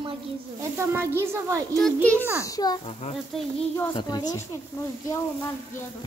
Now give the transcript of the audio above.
Это Магизова Ильвина. Ага. Это ее скворечник, но сделал наш дедушка.